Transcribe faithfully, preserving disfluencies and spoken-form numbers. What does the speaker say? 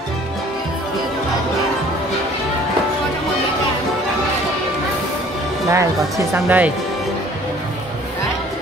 Đây, có chia sang đây.